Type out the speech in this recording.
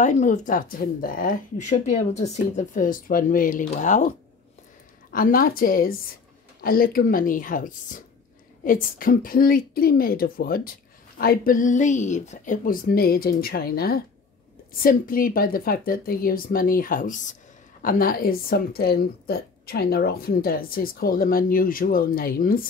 I moved that in there. You should be able to see the first one really well. And that is a little money house. It's completely made of wood. I believe it was made in China, simply by the fact that they use money house. And that is something that China often does, is call them unusual names.